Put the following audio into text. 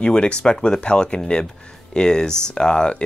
You would expect with a Pelikan nib is